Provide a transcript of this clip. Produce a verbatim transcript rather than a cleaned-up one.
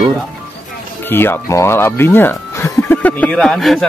Kiat moal abdinya. Giliran biasa.